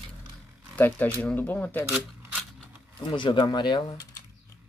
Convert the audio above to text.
Tá que tá girando bom até ali. Vamos jogar amarela.